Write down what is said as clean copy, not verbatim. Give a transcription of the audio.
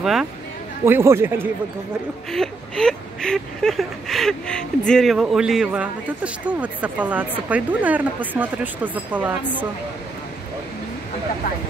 Ой, Оля, олива говорю. Дерево олива. Вот это что вот за палаццо? Пойду, наверное, посмотрю, что за палаццо.